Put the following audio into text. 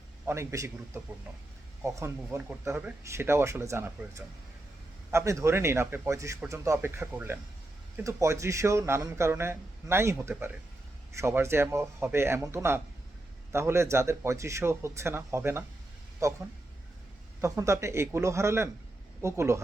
অনেক বেশি গুরুত্বপূর্ণ। কখন মুভ অন করতে হবে সেটাও আসলে জানা প্রয়োজন। আপনি ধরে নিন আপনি 35 পর্যন্ত অপেক্ষা করলেন, কিন্তু 35-এও নানান কারণে নাই হতে পারে। সবার যে হবে এমন তো না। তাহলে যাদের 35-এও হচ্ছে না, হবে না, তখন তো আপনি একুলও হারালেন, ওকুলও।